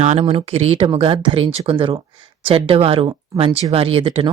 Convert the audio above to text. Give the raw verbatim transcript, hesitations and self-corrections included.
జ్ఞానమును కిరీటముగా ధరించుకుందురు. చెడ్డవారు మంచివారి ఎదుటను.